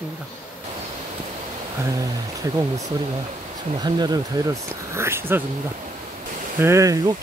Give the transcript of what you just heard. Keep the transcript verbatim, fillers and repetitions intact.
입니다. 에, 계곡 물소리가 정말 한여름 더위를 싹 씻어줍니다. 에, 이거.